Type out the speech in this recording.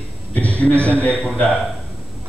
Discrimination లేకుండా.